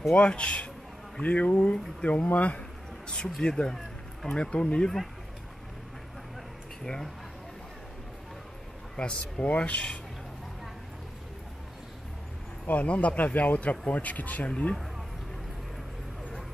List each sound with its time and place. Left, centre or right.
0.1 s speech: left
3.3 s speech: centre
3.7 s a sound: centre
4.4 s speech: left
6.8 s speech: centre
8.9 s speech: left
12.6 s speech: left